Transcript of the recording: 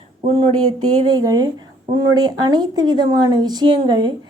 உன்னுடைய தேவைகள், உன்னுடைய அனைத்து விதமான விஷயங்கள்.